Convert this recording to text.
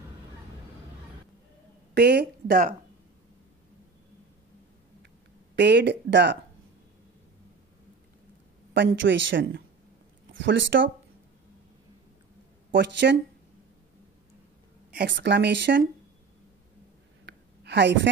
Pay the, paid the. Punctuation, full stop, question, exclamation, hyphen.